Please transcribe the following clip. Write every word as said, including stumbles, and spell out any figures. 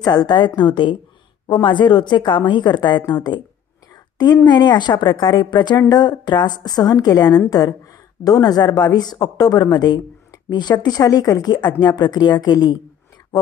चालता येत नव्हते व माझे रोजचे कामही करता येत नव्हते. तीन महिने अशा प्रकारे प्रचंड त्रास सहन केल्यानंतर दोन हजार बावीस ऑक्टोबरमध्ये मी शक्तिशाली कल्की आज्ञा प्रक्रिया केली. व.